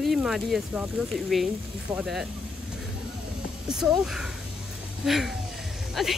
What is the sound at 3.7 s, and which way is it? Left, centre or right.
Speech, centre.